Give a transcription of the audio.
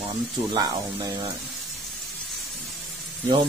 Món chủ đạo hôm nay mà. Như hôm.